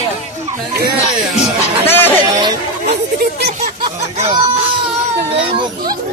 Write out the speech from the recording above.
Oh, ikaw.